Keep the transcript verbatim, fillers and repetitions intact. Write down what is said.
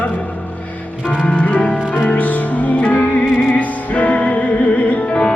눈을 뜰 수 있을까?